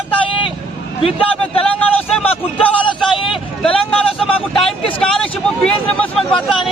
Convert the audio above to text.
వస్తాయి. విద్యార్థి తెలంగాణ వస్తే మాకు ఉద్యోగాలు వస్తాయి. తెలంగాణ వస్తే మాకు టైంకి scholarship, fee reimbursement పడతాయని.